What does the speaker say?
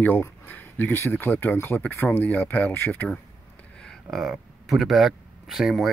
You can see the clip to unclip it from the paddle shifter. Put it back same way.